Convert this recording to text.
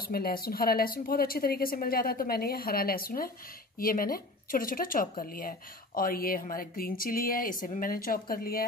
उसमें लहसुन, हरा लहसुन बहुत अच्छे तरीके से मिल जाता है, तो मैंने ये हरा लहसुन है ये मैंने छोटा छोटा चॉप कर लिया है। और ये हमारा ग्रीन चिली है, इसे भी मैंने चॉप कर लिया है।